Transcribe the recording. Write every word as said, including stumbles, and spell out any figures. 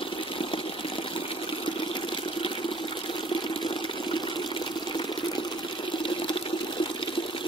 (no speech)